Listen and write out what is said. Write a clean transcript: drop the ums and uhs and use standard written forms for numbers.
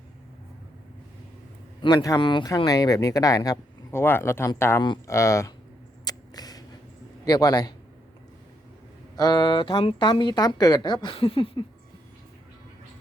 มันทำข้างในแบบนี้ก็ได้นะครับ เพราะว่าเราทำตาม เรียกว่าอะไร ทำตามมีตามเกิดนะครับ